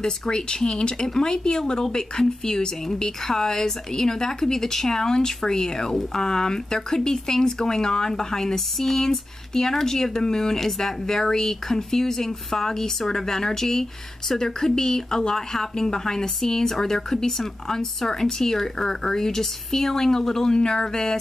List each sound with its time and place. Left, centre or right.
0.0 s speech: centre